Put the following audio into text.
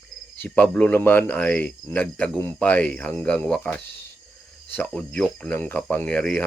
Si Pablo naman ay nagtagumpay hanggang wakas sa udyok ng kapangyarihan.